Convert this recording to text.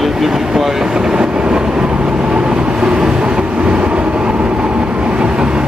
Flight.